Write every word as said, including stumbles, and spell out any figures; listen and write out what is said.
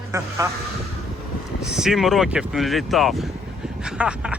Сім років не літав.